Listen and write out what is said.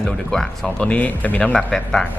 ดูดีกว่า 2 ตัวนี้จะมีน้ำหนักแตกต่าง